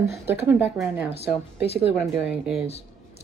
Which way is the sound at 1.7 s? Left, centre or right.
Left.